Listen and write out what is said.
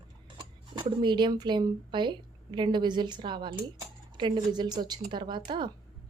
ఇప్పుడు medium flame పై 2 whistles రావాలి. 2 whistles వచ్చిన తర్వాత.